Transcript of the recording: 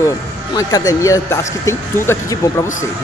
Uma academia Tasc que tem tudo aqui de bom pra você.